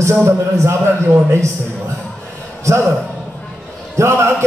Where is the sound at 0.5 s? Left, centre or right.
Right.